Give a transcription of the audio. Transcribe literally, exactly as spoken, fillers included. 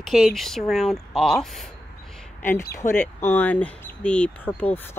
Cage surround off and put it on the purple